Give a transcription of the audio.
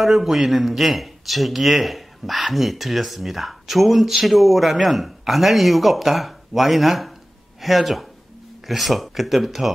를 보이는 게 제 귀에 많이 들렸습니다. 좋은 치료라면 안 할 이유가 없다. Why not? 해야죠. 그래서 그때부터